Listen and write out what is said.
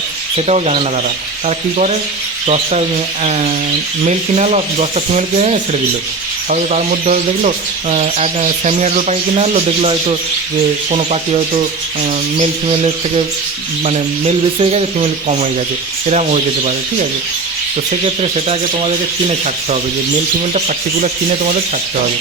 সেটাও জানে না তারা। তারা কী করে, 10টা মেল কিনে আনলো, 10টা ফিমেল কিনে এনে ছেড়ে দিল। হয়তো তার মধ্যে হয়তো দেখলো একটা সেমি অ্যাডাল্ট পাখি কিনে আনলো, দেখলো হয়তো যে কোনো পাখি হয়তো মেল ফিমেলের থেকে মানে মেল বেশি হয়ে গেছে, ফিমেল কম হয়ে গেছে, এরকম হয়ে যেতে পারে, ঠিক আছে। তো সেক্ষেত্রে সেটাকে তোমাদেরকে চিনে ছাড়তে হবে যে মেল ফিমেলটা পার্টিকুলার চিনে তোমাদের ছাড়তে হবে।